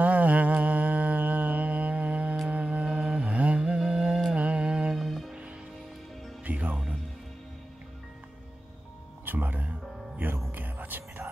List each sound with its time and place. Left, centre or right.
0.0 s mantra: right
2.5 s music: right
4.4 s mantra: right
4.9 s music: centre
6.4 s music: right
9.2 s music: right